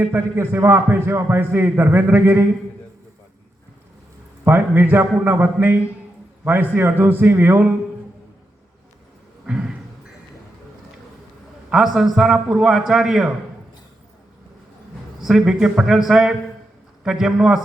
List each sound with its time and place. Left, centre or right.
0.1 s a man's voice: right
4.4 s a man's voice: right
9.5 s a sound: centre
11.9 s a man's voice: centre
15.2 s a man's voice: centre